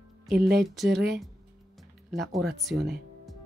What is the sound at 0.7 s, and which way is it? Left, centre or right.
Speech, centre.